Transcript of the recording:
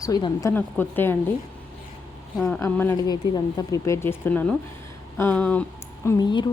So ఇదంతా నాకు కొత్త అండి. అమ్మని అడిగి అయితే ఇదంతా ప్రిపేర్ చేస్తున్నాను. మీరు.